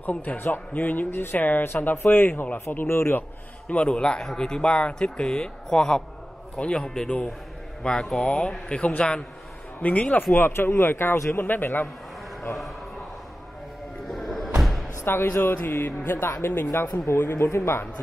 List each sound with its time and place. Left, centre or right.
0.0 s speech: left
3.6 s speech: centre
10.3 s speech: left
11.3 s speech: left
14.0 s music: centre
14.6 s a sound: centre
15.3 s speech: left